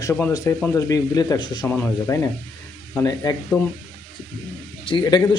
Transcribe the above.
150 থেকে 50 বিয়োগ দিলে তো 100 সমান হয়ে যায়, তাই না? মানে একদম এটা কিন্তু।